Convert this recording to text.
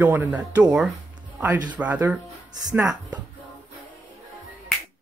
Going in that door, I just rather snap.